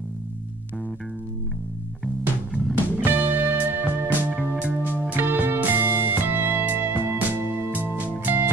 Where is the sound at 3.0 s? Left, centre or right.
Right.